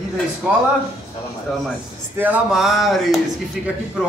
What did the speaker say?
Da escola Stella Maris, que fica aqui próximo.